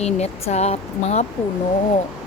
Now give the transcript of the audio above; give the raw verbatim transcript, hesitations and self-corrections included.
Init sa mga puno.